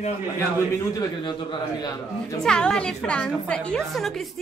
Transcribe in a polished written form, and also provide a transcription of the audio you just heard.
Abbiamo 2 minuti perché dobbiamo tornare a Milano. Ciao Ale Franz, io sono Cristina.